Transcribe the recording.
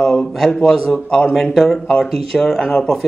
Help was our mentor, our teacher, and our